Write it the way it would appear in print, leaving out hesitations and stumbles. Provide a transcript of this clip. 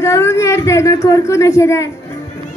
Bakalım nerede, ne korku ne keder.